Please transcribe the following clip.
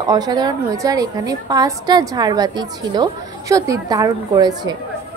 অসাধারণ হয়েছে। আর এখানে 5টা ঝাড়বাতি ছিল, সত্যি দারুণ করেছে।